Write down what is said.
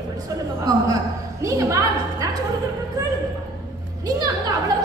சொல்லுங்க. நீங்க வாங்க, நான் சொல்றதை கேளுங்க. நீங்க அங்க அவ்வளவு.